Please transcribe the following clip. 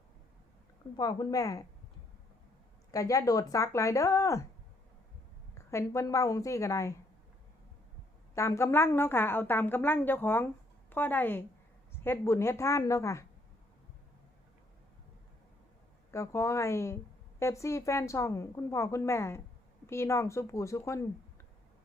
คุณพ่อคุณแม่ก็อย่าโดดสักหลายเด้อ เห็นเพิ่นเว้าจั่งซี้ก็ได้ ตามกำลังเนาะค่ะ เอาตามกำลังเจ้าของ พอได้เฮ็ดบุญเฮ็ดทานเนาะค่ะ ก็ขอให้เอฟซีแฟนช่อง คุณพ่อคุณแม่ พี่น้องสู่ผู้สู่คน